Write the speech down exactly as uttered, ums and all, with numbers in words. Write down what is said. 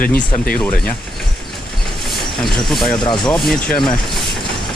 Pośrednictwem tej rury, nie? Także tutaj od razu obmieciemy.